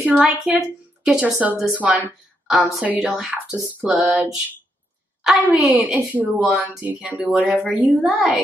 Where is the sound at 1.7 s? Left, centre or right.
Centre.